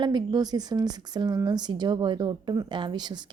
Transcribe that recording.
Big boss season 6-ൽ നിന്നും സിജോ പോയത് ഒട്ടും വിശ്വസിക്കാൻ.